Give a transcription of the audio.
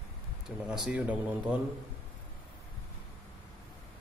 Terima kasih udah menonton.